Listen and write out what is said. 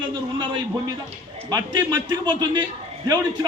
ఉన్నారా ఈ భూమి మీద? మట్టి మట్టికి పోతుంది. దేవుడిచ్చిన.